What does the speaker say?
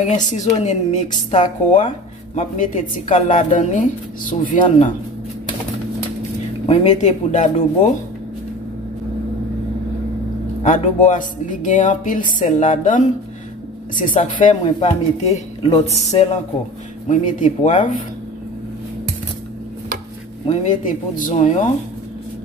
Mwen gen seasoning mix taco a, m ap mete ti kal ladan ni sou vyann nan. Mwen mete poud adobo. Adobo a li gen anpil sèl ladan, se sa k fè mwen pa mete lòt sèl ankò. Mwen mete pwav. Mwen mete poud zonyon.